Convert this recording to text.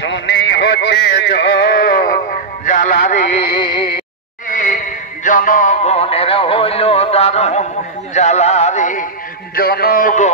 শুনি হচ্ছে জ্বালারে, জনগণের হইল দারুণ জ্বালারে, জনগণ।